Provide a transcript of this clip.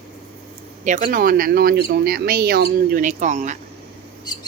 เดี๋ยวก็นอนน่ะ นอนอยู่ตรงเนี้ย ไม่ยอมอยู่ในกล่องละ